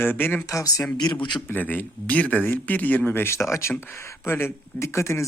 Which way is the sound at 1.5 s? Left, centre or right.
Left.